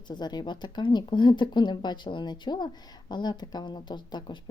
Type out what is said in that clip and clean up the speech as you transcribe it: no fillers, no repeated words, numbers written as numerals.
Це за риба така, ніколи таку не бачила, не чула, але така вона також.